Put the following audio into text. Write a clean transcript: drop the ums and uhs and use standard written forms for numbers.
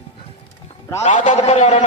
తదుపరి ఎవరైనా.